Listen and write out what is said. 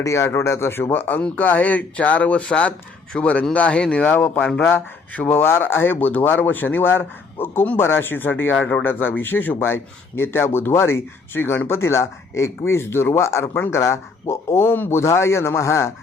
या आठवड्याचा शुभ अंक आहे 4 व 7. शुभ रंग आहे निळा व पांढरा. शुभवार आहे बुधवार व शनिवार. व कुंभ राशीसाठी या आठवड्याचा विशेष उपाय, येत्या बुधवारी श्री गणपतीला 21 दुर्वा अर्पण करा व ओम बुधाय नमः.